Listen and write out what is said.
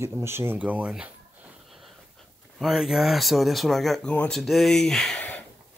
Get the machine going. All right, guys, so that's what I got going today.